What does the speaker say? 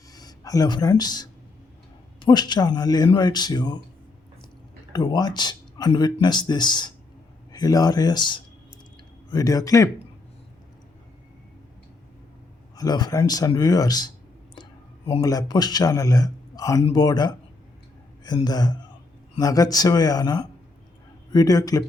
Hello friends, Push channel invites you to watch and witness this hilarious video clip. Hello friends and viewers, உங்களை push சேனலை அன்போட இந்த நகைச்சுவையான video clip.